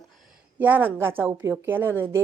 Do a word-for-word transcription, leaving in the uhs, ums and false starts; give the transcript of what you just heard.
या रंगाचा उपयोग केल्यानं.